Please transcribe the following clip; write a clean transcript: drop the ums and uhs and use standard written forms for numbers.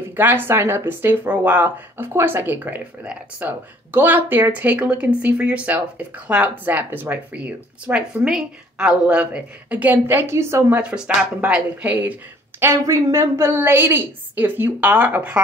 If you guys sign up and stay for a while, of course I get credit for that. So go out there, take a look and see for yourself if CloutZap is right for you. It's right for me. I love it. Again, thank you so much for stopping by the page. And remember, ladies, if you are a part